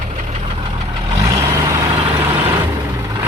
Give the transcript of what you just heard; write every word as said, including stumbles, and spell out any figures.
(no speech)